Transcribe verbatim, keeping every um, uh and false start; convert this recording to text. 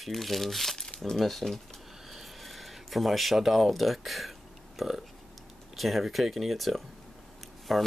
Fusion I'm missing for my Shaddoll deck, but you can't have your cake and eat it too.